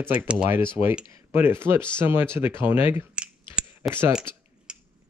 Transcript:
It's like the lightest weight, but it flips similar to the Konig, except